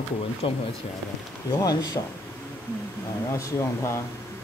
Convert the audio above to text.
古文综合起来的，笔画很少，然后希望它。